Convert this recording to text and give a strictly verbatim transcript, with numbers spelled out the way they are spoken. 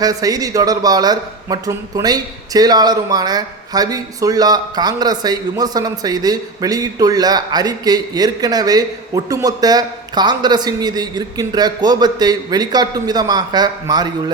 செய்தி தொடர்பாளர் மற்றும் துணை செயலாளருமான ஹபிசுல்லா காங்கிரசை விமர்சனம் செய்து வெளியிட்டுள்ள அறிக்கை ஏற்கனவே ஒட்டுமொத்த காங்கிரசின் மீது இருக்கின்ற கோபத்தை வெளிக்காட்டும் விதமாக மாறியுள்ளது.